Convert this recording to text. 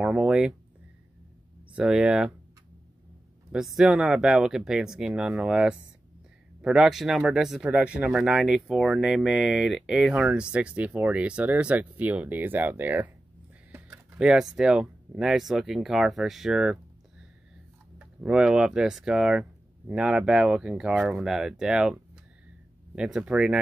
Normally. So yeah. But still not a bad looking paint scheme nonetheless. Production number, this is production number 94, and they made 864 of these. So there's a few of these out there. But yeah, still, nice looking car for sure. Really love this car. Not a bad looking car without a doubt. It's a pretty nice